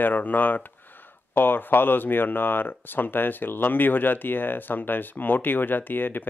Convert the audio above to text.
Or not, or follows me or not. Sometimes ये लंबी हो जाती है, sometimes मोटी हो जाती है, depending.